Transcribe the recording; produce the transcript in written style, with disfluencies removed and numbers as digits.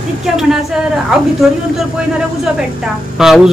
तितक्या म्हणसर हांव भितर येवन तर पळयना जाल्यार उजो पेट्टा. हा, उजो.